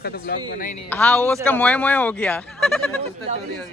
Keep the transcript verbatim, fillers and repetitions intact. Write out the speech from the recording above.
तो ब्लॉग बना ही नहीं। हाँ, वो उसका मोए मोए हो गया।